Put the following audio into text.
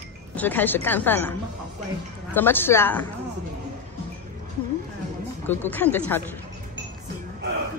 这开始干饭了，怎么吃啊？姑姑看着乔治。